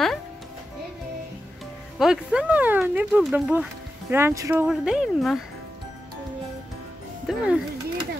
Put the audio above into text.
Evet. Baksana ne buldum, bu Range Rover değil mi? Evet. Değil mi? Lamborghini de.